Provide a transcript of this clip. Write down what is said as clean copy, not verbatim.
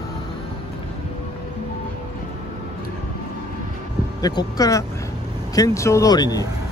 で、こっから県庁通りに。